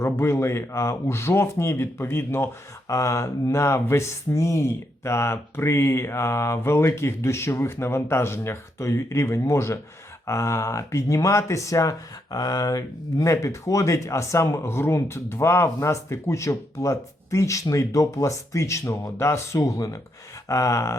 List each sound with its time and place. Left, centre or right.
0.0 s speech: left
2.9 s speech: left